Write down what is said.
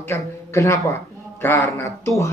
Kenapa? Karena Tuhan.